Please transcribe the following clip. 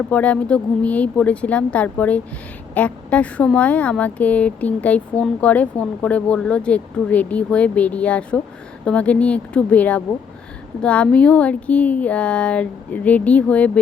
পরে আমি তো ঘুমিয়েই পড়েছিলাম। তারপরে একটার সময় আমাকে টিঙ্কাই ফোন করে বলল যে একটু রেডি হয়ে বেরিয়ে আসো, তোমাকে নিয়ে একটু বেরাবো। তো আমিও আর কি রেডি হয়ে।